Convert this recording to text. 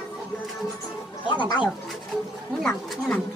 Kaya agad tayo. Yun lang, yun lang.